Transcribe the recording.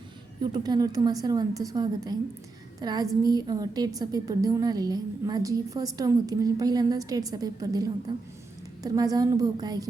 YouTube चॅनलवर तुम्हा सर्वांचं स्वागत आहे. तर आज मी टेटचा पेपर देऊन आलेले आहे. माझी ही फर्स्ट टर्म होती, म्हणजे पहिल्यांदाच टेटचा पेपर दिला होता. तर माझा अनुभव काय?